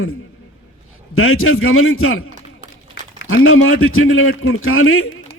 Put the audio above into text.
దయచేసి గమనించాలి. అన్న మాట ఇచ్చి నిలబెట్టుకోండు. కానీ